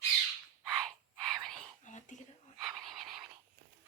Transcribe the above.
আমার দিকে।